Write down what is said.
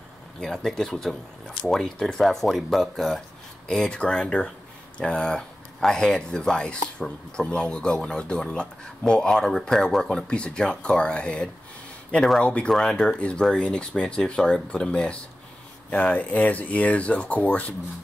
Yeah, I think this was a 40, 35, 40 buck edge grinder. I had the vise from long ago when I was doing a lot more auto repair work on a piece of junk car I had. And the Ryobi grinder is very inexpensive. Sorry for the mess. As is, of course,